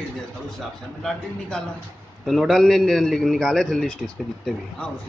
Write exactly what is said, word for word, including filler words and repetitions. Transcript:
दिया था, उस हिसाब से हमने लॉटरी निकाला। तो नोडल ने निकाले थे लिस्ट इसके जितने भी। हाँ, उसी।